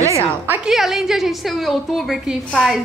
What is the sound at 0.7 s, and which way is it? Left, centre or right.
A woman's voice, centre.